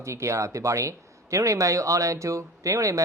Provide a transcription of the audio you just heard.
ကြည့်ကြရတာဖြစ်ပါတယ်။တင်းရီမန်ယူအောင်လန်2တင်းရီမန်။